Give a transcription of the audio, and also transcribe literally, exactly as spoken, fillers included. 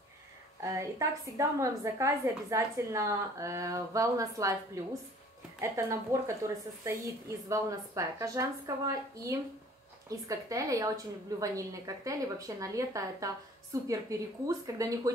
Итак, всегда в моем заказе обязательно Wellness Life Plus. Это набор, который состоит из Wellness Pack женского и из коктейля. Я очень люблю ванильные коктейли. Вообще на лето это супер перекус, когда не хочется.